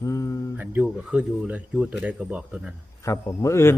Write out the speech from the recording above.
คันอยู่ก็คืออยู่เลย อยู่ตัวใดก็บอกตัวนั้น ครับผม มื้ออื่น